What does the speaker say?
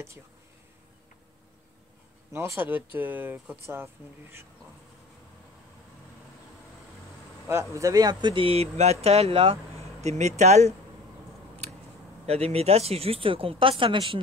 Tire. Non, ça doit être quand ça a fondu, je crois. Voilà, vous avez un peu des métals là, des métals. Il y a des métals, c'est juste qu'on passe la machine.